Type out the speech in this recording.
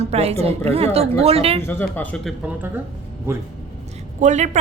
Price. বর্তমান price. হ্যাঁ, তো গোল্ডের 1,37,553 টাকা ভরি। গোল্ডের।